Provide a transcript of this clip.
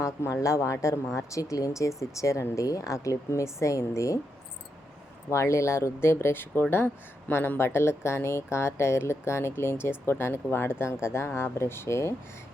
మాకు మళ్ళీ వాటర్ మార్చి క్లీన్ చేసి ఇచ్చారండి. ఆ క్లిప్ మిస్ అయింది. వాళ్ళు ఇలా రుద్దే బ్రష్ కూడా మనం బట్టలకు కానీ కార్ టైర్లకు కానీ క్లీన్ చేసుకోవడానికి వాడతాం కదా, ఆ బ్రషే.